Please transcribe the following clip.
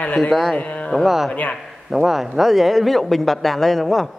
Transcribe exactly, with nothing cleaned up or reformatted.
Xì tai, đúng rồi. Nhạc. Đúng rồi, nó dễ, ví dụ mình bật đàn lên đúng không?